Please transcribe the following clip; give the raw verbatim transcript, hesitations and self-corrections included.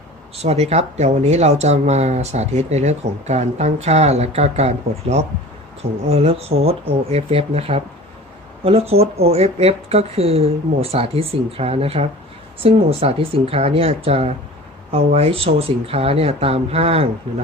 สวัสดีครับ เดี๋ยววันนี้เราจะมาสาธิตในเรื่องของการตั้งค่าและก็การปลดล็อกของ Error Code O F F นะครับ Error Code O F F ก็คือโหมดสาธิตสินค้านะครับ ซึ่งโหมดสาธิตสินค้าเนี่ยจะเอาไว้โชว์สินค้าเนี่ยตามห้างหรือ